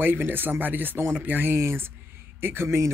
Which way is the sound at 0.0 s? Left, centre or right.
Right.